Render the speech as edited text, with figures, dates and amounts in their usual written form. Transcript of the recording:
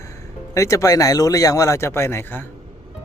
อันนี้จะไปไหนรู้หรือยังว่าเราจะไปไหนคะ?